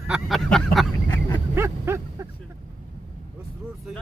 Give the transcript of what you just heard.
اوس روډ صحیح.